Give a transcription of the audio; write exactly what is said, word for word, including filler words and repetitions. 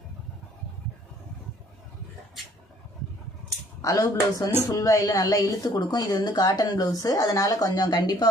அளவு ப்ளவுஸ் வந்து ஃபுல் வாயில் நல்லா இழுத்து கொடுக்கும். இது வந்து காட்டன் ப்ளவுஸு, அதனால் கொஞ்சம் கண்டிப்பாக.